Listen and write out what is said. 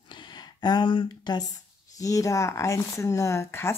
Dass jeder einzelne Kasten